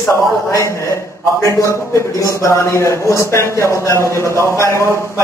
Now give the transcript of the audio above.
सवाल आए हैं, आप नेटवर्किंग पे वीडियोस बना नहीं रहे हो, स्पैम क्या होता है मुझे बताओ, फायरवॉल।